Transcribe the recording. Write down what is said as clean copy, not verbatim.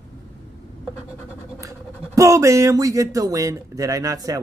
Boom, bam, we get the win. Did I not say I